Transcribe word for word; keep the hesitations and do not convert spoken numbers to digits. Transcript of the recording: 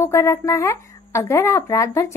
कर रखना है। अगर आप रात भर।